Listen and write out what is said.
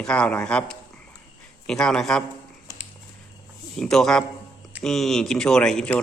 ข้าวหน่อยครับ กินข้าวหน่อยครับ สิงโตครับ นี่กินโชว์หน่อยกินโชว์